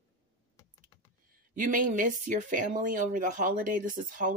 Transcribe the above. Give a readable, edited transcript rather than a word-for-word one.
You may miss your family over the holiday. This is holiday.